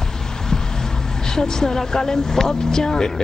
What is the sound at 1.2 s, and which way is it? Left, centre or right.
Speech, left.